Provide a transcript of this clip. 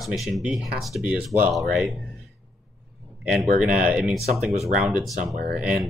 B has to be as well, right? And we're gonna, it means something was rounded somewhere. And